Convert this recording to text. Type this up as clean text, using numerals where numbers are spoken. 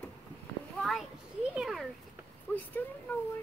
Right here. We still don't know where.